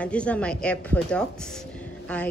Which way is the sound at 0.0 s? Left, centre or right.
Centre.